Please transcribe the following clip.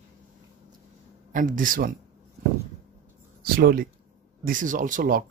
And this one, slowly, this is also locked.